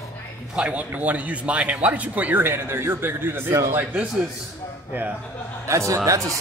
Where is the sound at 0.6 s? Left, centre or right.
Centre.